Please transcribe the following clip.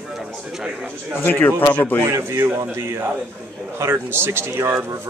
And what we're trying to run. I think you're probably point of view on the 160-yard reverse.